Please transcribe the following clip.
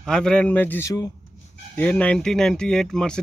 Hi friend, मैं जीशु। ये 1998 Mercedes.